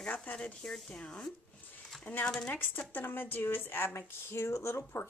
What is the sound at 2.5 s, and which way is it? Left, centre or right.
Speech, left.